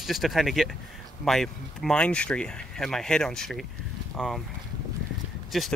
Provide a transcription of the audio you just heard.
Just to kind of get my mind straight and my head on straight. Just to